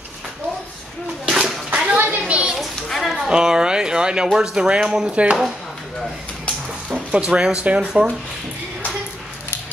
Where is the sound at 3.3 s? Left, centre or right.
Centre.